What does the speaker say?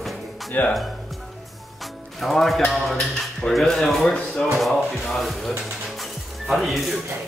Yeah. Come on, Calvin. It works so well if you know how to do it. How do you do it?